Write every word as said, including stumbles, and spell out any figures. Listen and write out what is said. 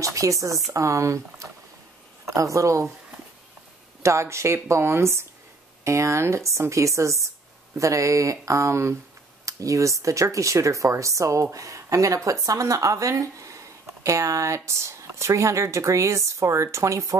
Pieces um, of little dog-shaped bones and some pieces that I um, use the jerky shooter for. So I'm gonna put some in the oven at three hundred degrees for twenty-four.